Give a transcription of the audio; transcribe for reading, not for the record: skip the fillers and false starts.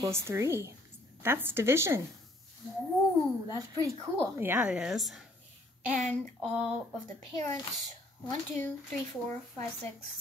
Equals 3. That's division. Ooh, that's pretty cool. Yeah, it is. And all of the parents, 1, 2, 3, 4, 5, 6,